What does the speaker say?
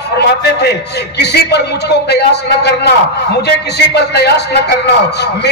फरमाते थे, किसी पर मुझको कयास न करना, मुझे किसी पर कयास न करना।